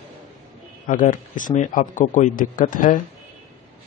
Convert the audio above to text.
अगर इसमें आपको कोई दिक्कत है।